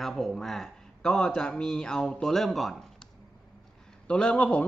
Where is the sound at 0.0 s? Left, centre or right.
Centre.